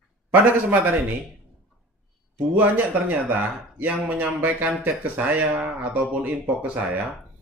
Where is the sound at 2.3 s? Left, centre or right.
Right.